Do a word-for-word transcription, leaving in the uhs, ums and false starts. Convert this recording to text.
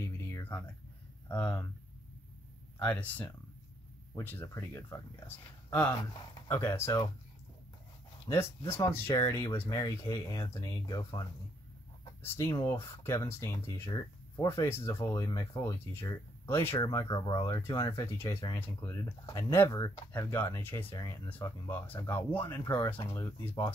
D V D or comic. Um, I'd assume, which is a pretty good fucking guess. Um, okay, so this, this month's charity was Mary Kate Anthony GoFundMe. Steen Wolf Kevin Steen t-shirt, Four Faces of Foley Mick Foley t-shirt, Glacier Micro Brawler, two hundred fifty chase variants included. I never have gotten a chase variant in this fucking box. I've got one in Pro Wrestling Loot. These boxes